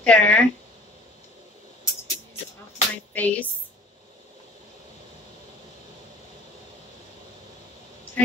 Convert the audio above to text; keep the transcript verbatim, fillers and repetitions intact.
There. Off my face.